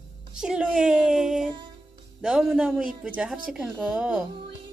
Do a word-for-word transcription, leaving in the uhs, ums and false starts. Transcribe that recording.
실루엣 너무너무 이쁘죠? 합식한 거.